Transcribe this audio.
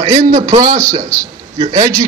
In the process, you're educating.